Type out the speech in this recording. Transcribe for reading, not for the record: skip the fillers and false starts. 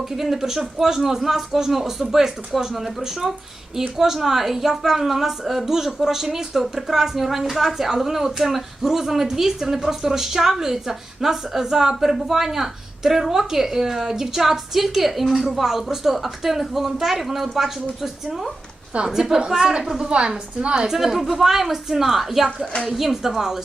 Поки він не прийшов кожного з нас, кожного особисто, кожного не прийшов. І кожна, я впевнена, у нас дуже хороше місто, прекрасні організації, але вони оцими грузами 200, вони просто розчавлюються. Нас за перебування 3 роки дівчат стільки емігрувало, просто активних волонтерів, вони от бачили цю стіну. Так, ці це непробиваема стіна. Це непробиваема стіна, як їм здавалося.